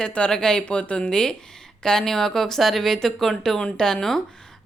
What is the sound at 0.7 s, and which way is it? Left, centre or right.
Speech, left.